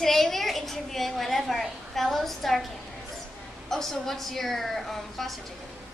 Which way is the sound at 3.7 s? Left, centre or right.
Centre.